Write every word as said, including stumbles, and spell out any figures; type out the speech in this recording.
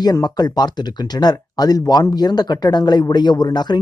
மக்கள் பார்த்திருக்கின்றனர். அதில் வான் உயர்ந்த கட்டடங்களை உடைய ஒரு நகரின்.